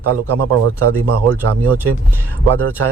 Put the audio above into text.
તાલુકામાં પણ વરસાદી માહોલ જામ્યો છે. વાદળછાયા.